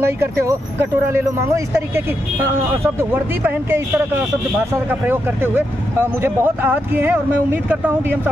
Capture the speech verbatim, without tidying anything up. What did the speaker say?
करते हो, कटोरा ले लो मांगो, इस तरीके की अशब्द वर्दी पहन के इस तरह का अशब्द भाषा का प्रयोग करते हुए मुझे बहुत आहत किए हैं। और मैं उम्मीद करता हूँ डी एम साहब।